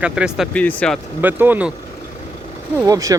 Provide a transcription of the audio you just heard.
350 бетону. Ну, в общем,